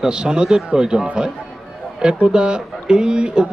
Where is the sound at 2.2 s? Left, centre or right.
Centre.